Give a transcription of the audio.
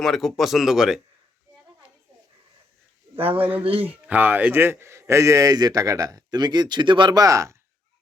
তোমার খুব পছন্দ করে। হ্যাঁ, এই যে এই যে এই যে টাকাটা তুমি কি ছুঁতে পারবা?